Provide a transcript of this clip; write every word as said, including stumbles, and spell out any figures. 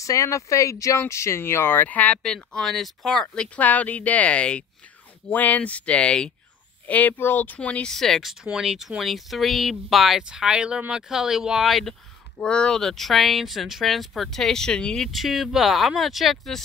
Santa Fe Junction Yard happened on this partly cloudy day, Wednesday, April twenty-sixth, twenty twenty-three, by Tyler McCulley Wide World of Trains and Transportation YouTube. Uh, I'm gonna check this.